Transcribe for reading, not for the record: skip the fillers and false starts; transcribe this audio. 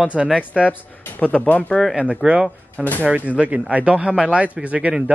On to the next steps, put the bumper and the grill, and let's see how everything's looking. I don't have my lights because they're getting